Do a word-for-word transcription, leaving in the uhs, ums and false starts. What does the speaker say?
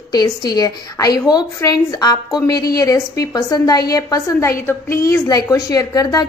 Tasty है। I hope friends आपको मेरी ये रेसिपी पसंद आई है। पसंद आई तो प्लीज़ लाइक और शेयर कर।